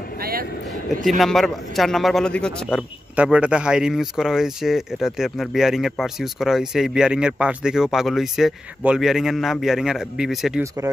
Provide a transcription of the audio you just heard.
3 number 4 number ভালো দিক হচ্ছে তারপর এটাতে high rim use করা হয়েছে, এটাতে আপনার বিয়ারিংয়ের পার্টস ইউজ করা হয়েছে। এই বিয়ারিংয়ের পার্টস দেখেও পাগল হয়েছে, বল বিয়ারিংয়ের না, বিয়ারিংয়ের বিবি সেট ইউজ করা।